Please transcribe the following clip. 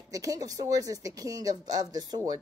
The King of Swords is the king of the sword.